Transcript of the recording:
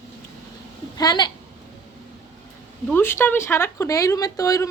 ফ্যানে দুষ্টামি সারাক্ষণ, এই রুমে তো ওই রুমে।